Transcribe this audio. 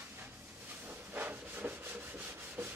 (no speech)